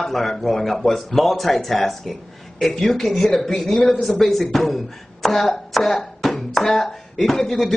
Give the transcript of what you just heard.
Learned growing up was multitasking. If you can hit a beat, even if it's a basic boom, tap, tap, boom, tap, even if you could do